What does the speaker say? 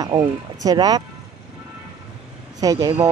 Ù, xe rác, xe chạy vô.